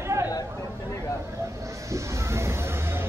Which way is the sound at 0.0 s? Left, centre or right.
Right.